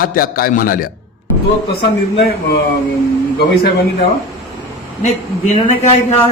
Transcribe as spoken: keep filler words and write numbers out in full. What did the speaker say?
त्या काय म्हणाल्या? तो तसा निर्णय अं, गवई साहेबांनी द्यावा. नाही, निर्णय काय घ्यावा.